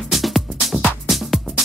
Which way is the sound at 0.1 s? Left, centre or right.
Centre.